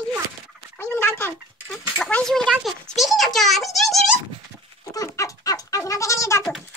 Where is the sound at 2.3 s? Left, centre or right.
Centre.